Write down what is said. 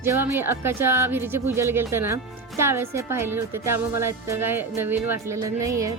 जेव्हा मी अक्काच्या विहिरीच्या पूजेला गेलते ना, त्यावेळेस हे पाहिले होते, त्यामुळे मला इतकं काय नवीन वाटलेलं नाही आहे.